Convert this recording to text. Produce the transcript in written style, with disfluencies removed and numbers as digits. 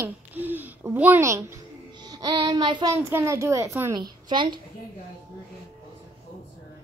Warning. And my friend's gonna do it for me. Friend? Again, guys, we're getting closer and closer.